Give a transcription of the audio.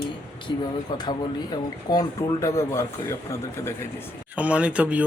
কিভাবে কথা বলি এবং কোন টুলটা ব্যবহার করি আপনাদেরকে দেখাই দিচ্ছি। সম্মানিত।